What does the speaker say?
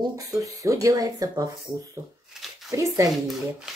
Уксус, все делается по вкусу. Присолили.